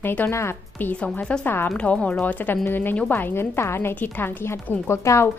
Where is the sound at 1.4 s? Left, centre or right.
Left.